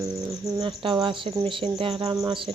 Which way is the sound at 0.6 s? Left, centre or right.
Centre.